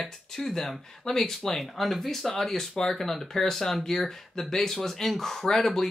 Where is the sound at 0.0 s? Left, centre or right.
Centre.